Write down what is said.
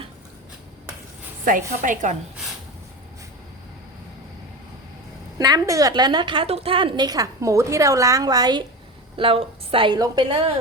ใส่เข้าไปก่อน น้ำเดือดแล้วนะคะ ทุกท่านนี่ค่ะ หมูที่เราล้างไว้ เราใส่ลงไปเล